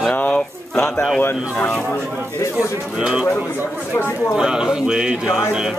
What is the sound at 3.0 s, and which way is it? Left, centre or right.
Speech, centre.